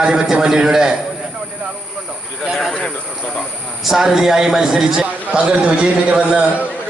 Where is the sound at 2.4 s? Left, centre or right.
Centre.